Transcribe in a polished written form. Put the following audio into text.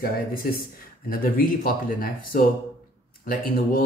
Guy, this is another really popular knife. So like in the world